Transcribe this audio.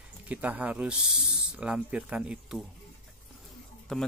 Kita harus lampirkan itu.